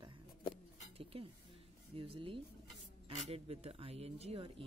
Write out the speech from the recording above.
है, ठीक है, usually added with the ing और।